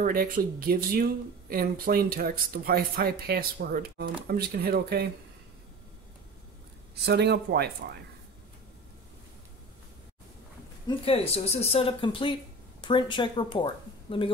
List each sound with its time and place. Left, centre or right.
0.0 s speech: right
7.1 s speech: right
11.1 s a woman's voice: left